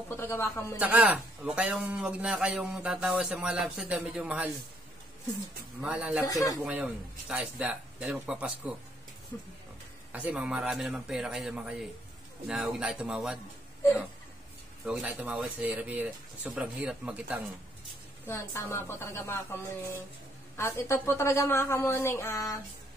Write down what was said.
Po talaga, mga Kamuning. Tsaka, wag na kayong tatawa sa mga lobster dahil medyo mahal. Mahal ang lobster na po ngayon sa isda dahil magpapasko. Kasi mga marami naman pera kayo naman kayo eh. Na huwag na kayo tumawad. No. Huwag na kayo tumawad sa hirap, hirap, sobrang hirap magkitang. Yan, tama po talaga, mga Kamuning. At ito po talaga, mga Kamuning,